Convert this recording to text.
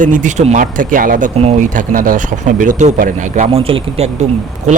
নির্দিষ্ট মাঠ থাকে, আলাদা কোনো ই থাকে না, তারা সবসময় বেরোতেও পারে না। গ্রাম অঞ্চলে কিন্তু একদম খোলা।